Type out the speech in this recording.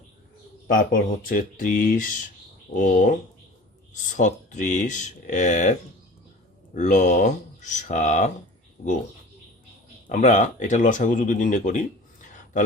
তারপর হচ্ছে 30 ও 36 এর লসাগু। আমরা এটা লসাগু যদি নির্ণয় করি, তাহলে।